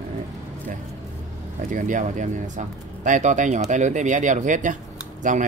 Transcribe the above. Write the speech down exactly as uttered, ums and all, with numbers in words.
Đấy, đây. Chỉ cần đeo vào cho em này là xong. Tay to tay nhỏ tay lớn tay bé đeo được hết nhá. Dòng này.